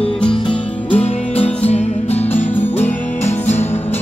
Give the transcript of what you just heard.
Waiting, waiting.